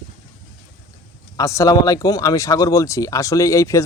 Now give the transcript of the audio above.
আসসালামু আলাইকুম, আমি সাগর বলছি। আসলে এই।